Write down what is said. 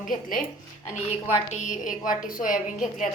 घेतले आणि एक वाटी सोयाबीन घेतले.